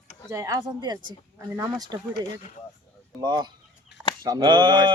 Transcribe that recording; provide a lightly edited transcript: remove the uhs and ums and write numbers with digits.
যাই, আজান দিয়েছি, আমি নামাজটা পড়ে আগে। আল্লাহ, সামনে।